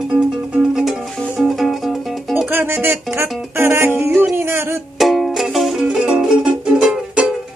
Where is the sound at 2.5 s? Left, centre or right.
Right.